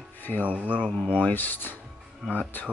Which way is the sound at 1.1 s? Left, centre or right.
Left.